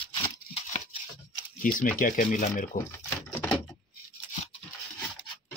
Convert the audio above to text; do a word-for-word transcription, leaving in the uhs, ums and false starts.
कि इसमें क्या क्या मिला मेरे को।